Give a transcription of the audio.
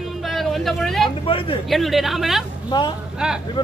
வந்த பொழுது என்னுடைய நாமம்.